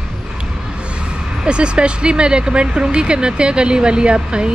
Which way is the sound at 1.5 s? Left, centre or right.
Right.